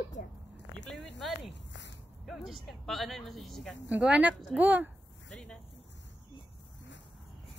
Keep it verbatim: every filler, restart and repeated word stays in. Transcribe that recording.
You play with Maddie. Go, Jessica. Paano mo si Jessica? Go, anak, go. Dali na.